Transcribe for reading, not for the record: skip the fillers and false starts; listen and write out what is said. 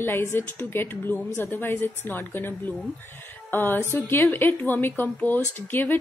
It to get blooms, otherwise it's not gonna bloom. So give it vermicompost, give it